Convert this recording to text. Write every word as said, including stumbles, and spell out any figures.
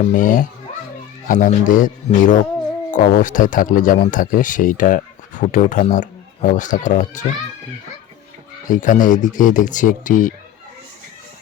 মেয়ে আনন্দে নীরব অবস্থায় থাকলে যেমন থাকে, সেইটা ফুটে ওঠানোর ব্যবস্থা করা হচ্ছে। এইখানে এদিকে দেখছি একটি।